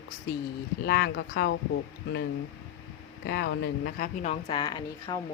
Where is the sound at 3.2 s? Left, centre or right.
Left.